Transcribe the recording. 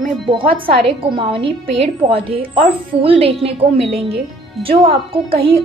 में बहुत सारे कुमाऊनी पेड़ पौधे और फूल देखने को मिलेंगे जो आपको कहीं